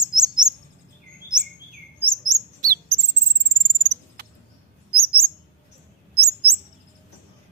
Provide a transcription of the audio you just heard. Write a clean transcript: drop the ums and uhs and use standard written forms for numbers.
(no speech)